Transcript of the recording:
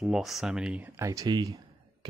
Lost so many AT.